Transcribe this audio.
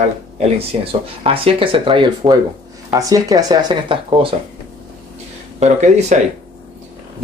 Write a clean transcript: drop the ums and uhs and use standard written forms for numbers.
El incienso. Así es que se trae el fuego. Así es que se hacen estas cosas. Pero ¿qué dice ahí?